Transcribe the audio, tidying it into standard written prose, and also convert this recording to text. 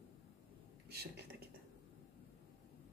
بالشكل ده كده.